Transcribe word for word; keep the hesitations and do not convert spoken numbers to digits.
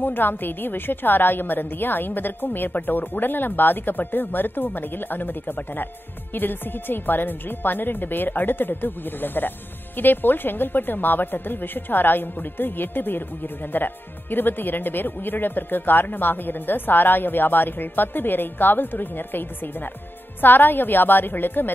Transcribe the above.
மூன்றாம் தேதி விஷச்சாராயம் அருந்திய ஐம்பதற்கும் மேற்பட்டோர் உடல்நலம் பாதிக்கப்பட்டு மருத்துவமனையில் அனுமதிக்கப்பட்டனர். இதில் சிகிச்சை பலனின்றி பன்னிரண்டு பேர் அடுத்தடுத்து உயிரிழந்தனர். இதேபோல் செங்கல்பட்டு மாவட்டத்தில் விஷச்சாராயம் குடித்து எட்டு பேர் உயிரிழந்தனர். இருபத்தி இரண்டு பேர் உயிரிழப்பிற்கு காரணமாக இருந்த சாராய வியாபாரிகள் பத்து பேரை காவல்துறையினர் கைது செய்தனர். சாராய வியாபாரிகளுக்கு.